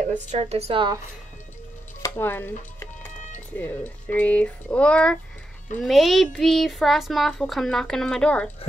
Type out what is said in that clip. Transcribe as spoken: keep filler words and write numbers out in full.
Let's start this off. One, two, three, four. Maybe Frosmoth will come knocking on my door.